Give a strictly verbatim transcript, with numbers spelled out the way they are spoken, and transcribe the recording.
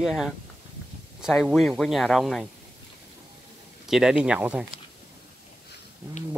Ghê ha. Xây nguyên một cái nhà rông này chỉ để đi nhậu thôi.